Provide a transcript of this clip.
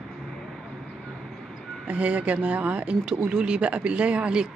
اهي يا جماعة، انتوا قولوا لي بقى بالله عليكم.